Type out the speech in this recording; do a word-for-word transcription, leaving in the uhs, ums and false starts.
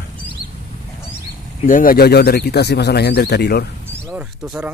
Dia nggak jauh-jauh dari kita sih masalahnya dari tadi lur. Lur, tuh sarang.